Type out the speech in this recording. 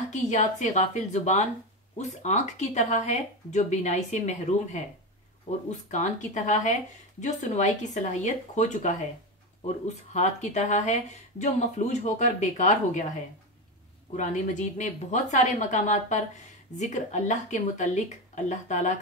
की याद से गाफिल ज़ुबान उस आंख की तरह है जो बीनाई से महरूम है, और उस कान की तरह है जो सुनवाई की सलाहियत खो चुका है, और उस हाथ की तरह है जो मफलूज होकर बेकार हो गया है। कुरान मजीद में बहुत सारे मकामात पर ज़िक्र अल्लाह के मुतल्लिक अल्लाह ताला।